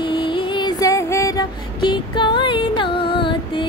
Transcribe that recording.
ज़हरा की कायनात।